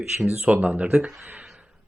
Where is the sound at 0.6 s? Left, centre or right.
Right.